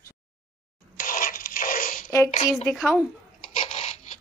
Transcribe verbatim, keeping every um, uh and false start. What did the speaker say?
एक चीज़ दिखाऊं?